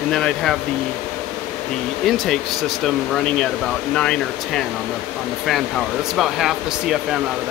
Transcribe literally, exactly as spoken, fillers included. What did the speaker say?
And then I'd have the the intake system running at about nine or ten on the on the fan power. That's about half the C F M out of